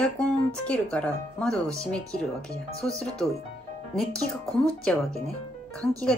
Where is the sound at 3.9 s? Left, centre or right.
Centre.